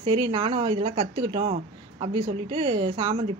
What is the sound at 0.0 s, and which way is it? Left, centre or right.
A woman's voice, centre.